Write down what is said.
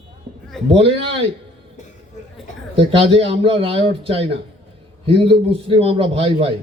বলি নাই। তো কাজে আমরা রায়ট চাই না, হিন্দু মুসলিম আমরা ভাই ভাই।